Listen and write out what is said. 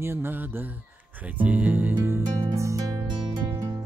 Не надо хотеть.